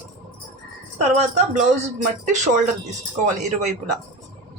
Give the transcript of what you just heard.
తర్వాత బ్లౌజ్ మట్టి షోల్డర్ తీసుకోవాలి ఇరువైపులా.